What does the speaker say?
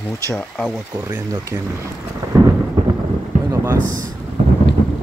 Mucha agua corriendo aquí en... Bueno, más.